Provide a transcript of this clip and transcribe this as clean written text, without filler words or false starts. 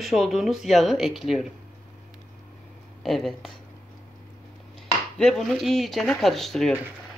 Olduğunuz yağı ekliyorum. Evet. Ve bunu iyicene karıştırıyorum.